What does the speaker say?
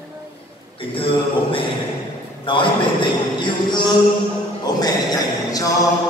Kính thưa bố mẹ, nói về tình yêu thương bố mẹ dành cho.